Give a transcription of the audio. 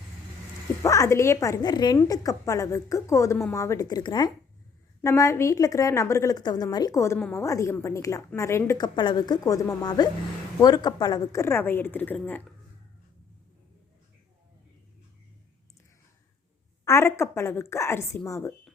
இப்போ அதிலேயே பாருங்கள், 2 கப் அளவுக்கு கோதுமை மாவு எடுத்துருக்கிறேன். நம்ம வீட்டில் இருக்கிற நபர்களுக்கு தகுந்த மாதிரி கோதுமை மாவு அதிகம் பண்ணிக்கலாம். நான் 2 கப் அளவுக்கு கோதுமை மாவு, 1 கப் அளவுக்கு ரவை எடுத்துருக்குறேங்க. அரை கப் அளவுக்கு அரிசி மாவு.